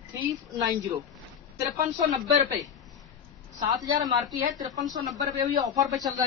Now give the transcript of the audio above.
390, 5390 रुपए। 7000 MRP है, 5390 रुपए अभी ऑफर पे चल रहा है।